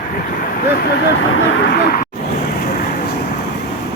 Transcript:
Desno, desno, desno, desno.